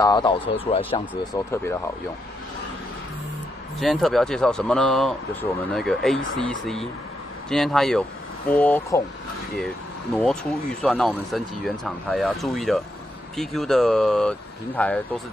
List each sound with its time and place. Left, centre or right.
0.0 s speech: centre
3.8 s speech: centre
10.8 s speech: centre